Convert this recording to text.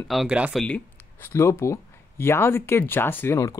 ಗ್ರಾಫಲ್ಲಿ slope ಯಾವುದಕ್ಕೆ ಜಾಸ್ತಿ ಇದೆ ನೋಡ್ಕೊಳ್ಳಿ.